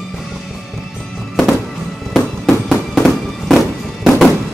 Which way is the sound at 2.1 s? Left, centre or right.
Centre.